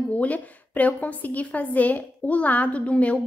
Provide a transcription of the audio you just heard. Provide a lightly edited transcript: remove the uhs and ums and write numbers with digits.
Agulha pra eu conseguir fazer o lado do meu